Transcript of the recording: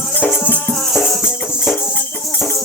ఏమని మాట్లాడంటావమ్మా?